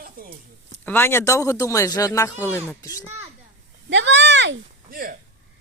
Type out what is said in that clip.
Ваня, довго думаєш, вже одна хвилина пішла. Давай! Ні.